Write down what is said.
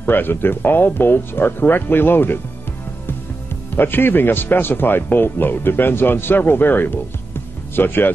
Present if all bolts are correctly loaded. Achieving a specified bolt load depends on several variables, such as